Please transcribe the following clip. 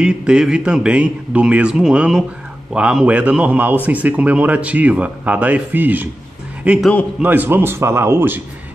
E teve também, do mesmo ano, a moeda normal sem ser comemorativa, a da efígie. Então, nós vamos falar hoje.